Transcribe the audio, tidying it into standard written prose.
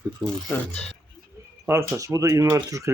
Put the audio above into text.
Kötü olmuş. Evet. Arkası bu da invertör.